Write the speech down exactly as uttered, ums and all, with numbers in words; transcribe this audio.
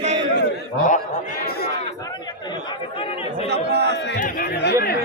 वाह।